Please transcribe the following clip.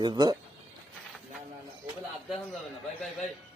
না না না, ওগুলো আর দেখান যাবে না ভাই ভাই ভাই।